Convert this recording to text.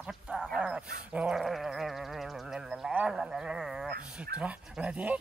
تروح ready.